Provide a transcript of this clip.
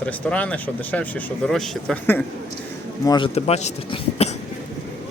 Ресторани, що дешевші, що дорожчі, то можете бачити.